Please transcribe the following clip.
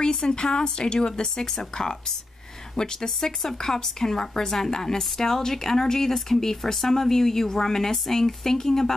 Recent past, I do have the Six of Cups, which the Six of Cups can represent that nostalgic energy. This can be for some of you, you reminiscing, thinking about.